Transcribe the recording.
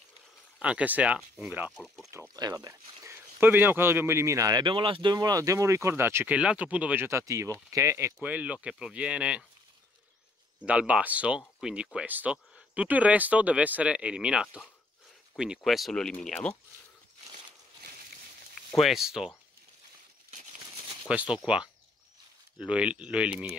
anche se ha un grappolo purtroppo, e va bene. Poi vediamo cosa dobbiamo eliminare. Dobbiamo ricordarci che l'altro punto vegetativo, che è quello che proviene dal basso, quindi questo, tutto il resto deve essere eliminato. Quindi questo lo eliminiamo, questo qua lo eliminiamo.